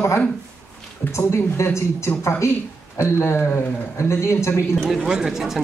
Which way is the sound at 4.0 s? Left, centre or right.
Left.